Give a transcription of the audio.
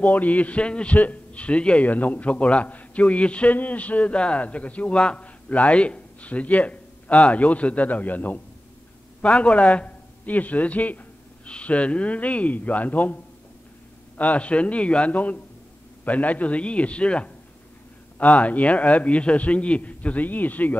玻璃身识持戒圆通说过了，就以身识的这个修法来实践啊，由此得到圆通。翻过来第17，神力圆通，啊，神力圆通本来就是意识了，啊，眼耳鼻舌身意就是意识圆。